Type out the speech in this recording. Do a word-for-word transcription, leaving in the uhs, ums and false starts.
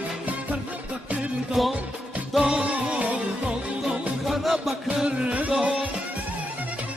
Kara bakır dol, dol, dol, dol, kara bakır dol.